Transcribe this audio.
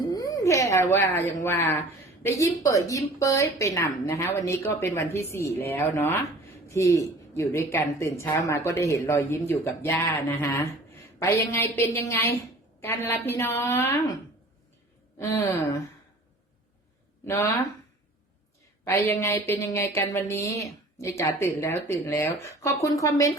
แท้ว่าอย่างว่า ได้ยิ้มเปิดยิ้มเป้ยไปนำนะคะ วันนี้ก็เป็นวันที่ 4แล้วเนาะที่อยู่ด้วยกันตื่นเช้ามาก็ได้เห็นรอยยิ้มอยู่กับย่านะคะ ไปยังไงเป็นยังไงกันล่ะพี่น้อง เออ เนาะ ไปยังไงเป็นยังไงกันวันนี้ยายจ๋าตื่นแล้วตื่นแล้ว ขอบคุณคอมเมนต์